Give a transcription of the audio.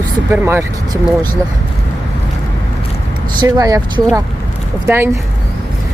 В супермаркеті можна. Шила я вчора в день.